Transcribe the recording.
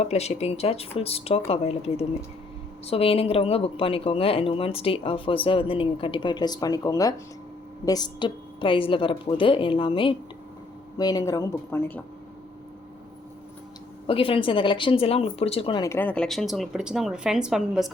Plus shipping charge, full stock available இதுவுமே. So வேணுங்கிறவங்க book பண்ணிக்கோங்க. And women's day ஆஃபர்ஸை வந்து நீங்கள் கண்டிப்பாக யூட்டிலைஸ் பண்ணிக்கோங்க. பெஸ்ட்டு ப்ரைஸில் வரப்போகுது எல்லாமே. வேணுங்கிறவங்க புக் பண்ணிக்கலாம். ஓகே ஃப்ரெண்ட்ஸ், இந்த கலெக்ஷன்ஸ் எல்லாம் உங்களுக்கு பிடிச்சிருக்கும்னு நினைக்கிறேன். இந்த கலெக்ஷன்ஸ் உங்களுக்கு பிடிச்சிருந்தா உங்களோட ஃப்ரெண்ட்ஸ், ஃபேமிலி மெம்பர்ஸ்க்கு.